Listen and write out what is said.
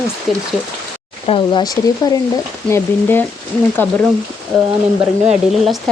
നിസ്കരിച്ചു. റൗള ഷരീഫ് പറയുന്നുണ്ട് നബിന്റെ ഖബറും മിമ്പറിനും ഇടയിലുള്ള.